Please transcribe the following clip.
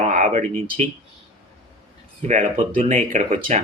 ఆవడి నుంచి ఈవేళ పొద్దున్నే ఇక్కడికి వచ్చాను.